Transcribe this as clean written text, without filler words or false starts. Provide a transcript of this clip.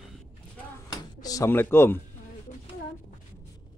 Assalamualaikum. Waalaikumsalam.